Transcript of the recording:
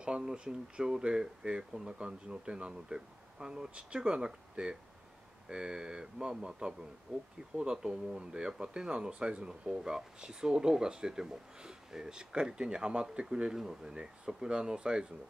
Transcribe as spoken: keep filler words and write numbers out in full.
半の身長で、えー、こんな感じの手なので、あのちっちゃくはなくて、えー、まあまあ多分大きい方だと思うんで、やっぱテナーのサイズの方が試奏動画してても、えー、しっかり手にはまってくれるのでね、ソプラノサイズの。